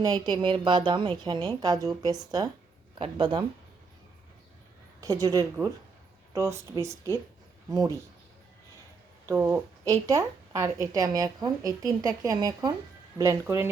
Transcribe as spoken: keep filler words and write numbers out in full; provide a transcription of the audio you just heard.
আইটেমের বাদাম এখানে, কাজু, পেস্তা, কাঠবাদাম, খেজুরের গুড়, টোস্ট বিস্কিট, মুড়ি। তো এইটা আর এটা আমি এখন এই তিনটাকে আমি এখন ব্লেন্ড করে।